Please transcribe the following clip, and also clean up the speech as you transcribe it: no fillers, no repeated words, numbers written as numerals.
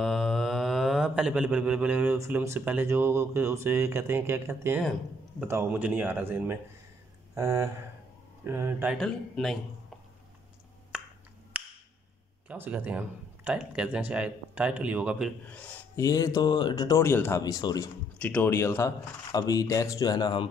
पहले पहले पहले पहले पहले फिल्म से पहले जो उसे कहते हैं, क्या कहते हैं बताओ, मुझे नहीं आ रहा ज़हन में। टाइटल नहीं, क्या उसे कहते हैं, टाइटल कहते हैं शायद, टाइटल ही होगा फिर। ये तो ट्यूटोरियल था अभी, सॉरी ट्यूटोरियल था। अभी टेक्स्ट जो है ना हम।